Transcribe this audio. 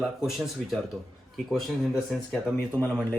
Questions विचारतो की questions in the sense की आता मी तुम्हाला म्हणलं.